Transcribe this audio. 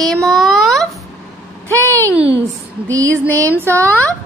Name of things. These names of